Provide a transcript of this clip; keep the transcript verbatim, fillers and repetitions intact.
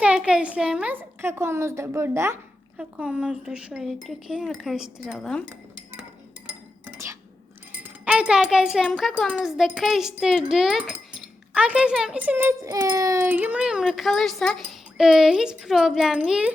Arkadaşlarımız, kakaomuz da burada. Kakaomuzu da şöyle dökelim ve karıştıralım. Evet arkadaşlarım, kakaomuzu da karıştırdık. Arkadaşlarım, içinde e, yumru yumru kalırsa e, hiç problem değil.